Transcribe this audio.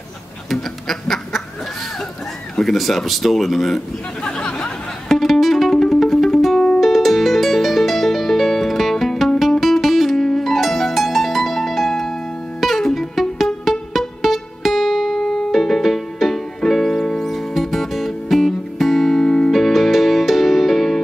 We're going to set up a stall in a minute.